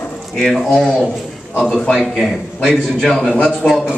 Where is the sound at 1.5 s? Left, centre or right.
Centre.